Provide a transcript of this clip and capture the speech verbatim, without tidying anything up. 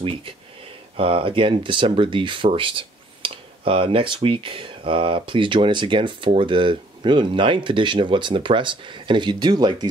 Week. Uh, again, December the first. Uh, next week, uh, please join us again for the ninth edition of What's in the Press. And if you do like these